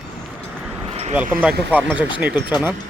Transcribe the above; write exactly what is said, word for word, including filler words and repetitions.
Welcome back to Farmer Junction YouTube channel.